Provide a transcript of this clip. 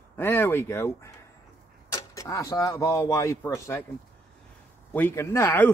There we go. That's out of our way for a second. We can now